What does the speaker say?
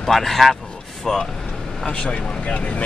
About half of a foot. I'll show you when I get on these.